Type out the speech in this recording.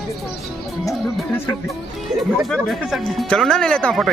चलो ना, ले लेता हूँ फोटो।